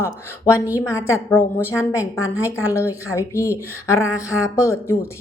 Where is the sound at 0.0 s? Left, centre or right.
Centre.